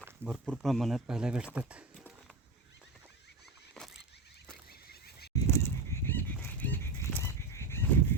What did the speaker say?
भरपूर प्रमाणात पाहायला भेटतात.